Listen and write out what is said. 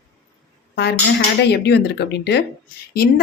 பாருங்கள், hair dye எப்படி வந்திருக்கு அப்படின்ட்டு. இந்த